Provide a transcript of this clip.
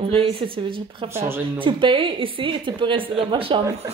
En vrai, si tu veux, je préfère. Changer de nom. Tu payes ici et tu peux rester dans ma chambre.